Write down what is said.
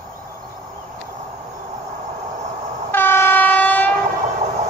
(no speech)